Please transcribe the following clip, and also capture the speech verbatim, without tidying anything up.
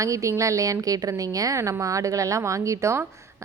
வாங்கிட்டீங்களா இல்லையான்னு கேட்டிருந்தீங்க. நம்ம ஆடுகளெல்லாம் வாங்கிட்டோம்.